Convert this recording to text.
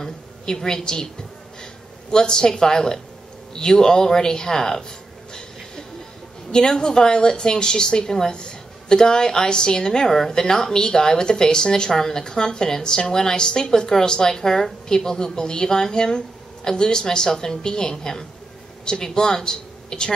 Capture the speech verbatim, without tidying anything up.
He breathed deep. Let's take Violet. You already have. You know who Violet thinks she's sleeping with? The guy I see in the mirror, the not me guy with the face and the charm and the confidence. And when I sleep with girls like her, people who believe I'm him, I lose myself in being him. To be blunt, it turns